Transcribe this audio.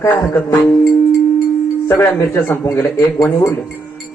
काय हरकत नाही. सगळ्या मिरच्या संपून गेल्या, एक गोणी उरली.